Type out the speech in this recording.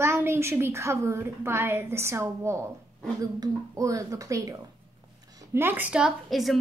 Surrounding should be covered by the cell wall or the Playdoh. Next up is the